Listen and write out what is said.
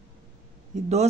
E dos